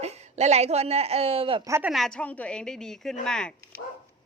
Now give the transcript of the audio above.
หลาย ๆ คนนะเออแบบพัฒนาช่องตัวเองได้ดีขึ้นมาก